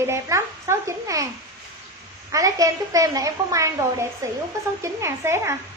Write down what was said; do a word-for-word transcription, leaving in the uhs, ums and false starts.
Đẹp lắm, sáu mươi chín ngàn. Ai lấy kem chút kem này em có mang rồi, đẹp xỉu, có sáu mươi chín ngàn set à.